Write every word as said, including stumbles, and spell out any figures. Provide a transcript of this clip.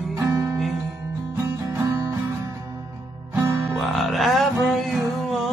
Whatever you want.